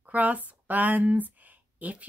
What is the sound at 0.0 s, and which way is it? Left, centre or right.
Speech, right.